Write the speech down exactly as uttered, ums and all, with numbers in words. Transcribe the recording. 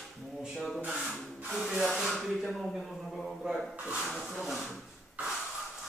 Ну, сейчас думаю, тут я просто перетянул, мне нужно было убрать, то, что на.